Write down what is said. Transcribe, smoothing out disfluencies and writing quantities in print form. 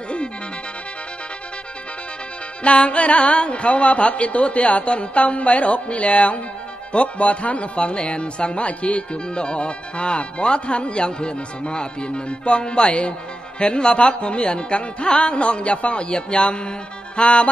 นางเอ้ยนาง เขาว่าผักอีตู่เตี้ยต้นต่ำใบดกนี่แล้ว กกบ่ทันฝังแน่น สั่งมาขี้จุ่มดอก หากบ่ทันอย่างพื้น สั่งมาปีนนั้นป้องใบ เห็นว่าผักหัวเมียนกลางทาง น้องอย่าฟ้าวเหยียบย่ำ หามั